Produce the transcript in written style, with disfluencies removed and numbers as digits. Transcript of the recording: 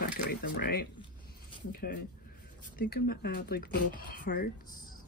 Decorate them, right? Okay. I think I'm gonna add like little hearts.